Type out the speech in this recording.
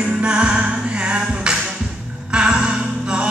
Not have forever. I'll